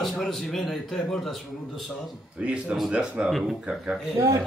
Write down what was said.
Smrzi mene i te, možda smo mu dosadili. Vi ste mu desna ruka, kako?